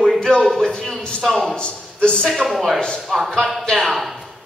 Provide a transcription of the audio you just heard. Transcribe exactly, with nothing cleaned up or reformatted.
We build with hewn stones. The sycamores are cut down.